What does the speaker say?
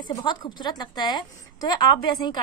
इससे बहुत खूबसूरत लगता है। तो आप भी ऐसे ही।